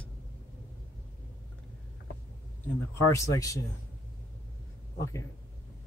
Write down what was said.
In the car section. Okay.